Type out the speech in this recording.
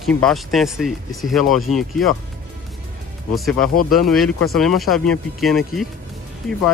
Aqui embaixo tem esse reloginho aqui, ó. Você vai rodando ele com essa mesma chavinha pequena aqui e vai.